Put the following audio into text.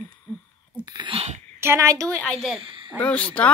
Can I do it? I did. Bro, stop.